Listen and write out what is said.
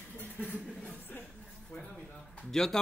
Fue Navidad. Yo